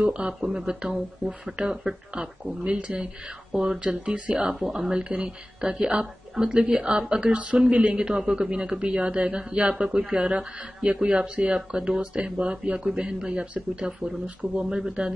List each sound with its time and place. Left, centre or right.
0.0 s speech: right
1.2 s speech: centre
3.8 s speech: right
8.1 s speech: centre
8.7 s speech: right